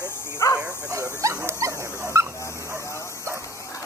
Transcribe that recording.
Do you care? Have you ever seen it? You've never seen it.